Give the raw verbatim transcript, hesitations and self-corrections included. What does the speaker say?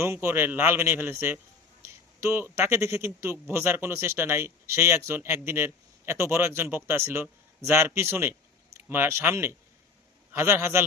করে লাল বানিয়ে ফেলেছে। তো তাকে দেখে কিন্তু বোঝার কোনো চেষ্টা নাই, সেই একজন একদিনের এত বড় একজন বক্তা ছিল, যার পিছনে বা সামনে হাজার হাজার।